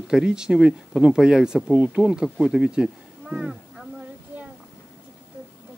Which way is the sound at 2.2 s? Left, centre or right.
Centre.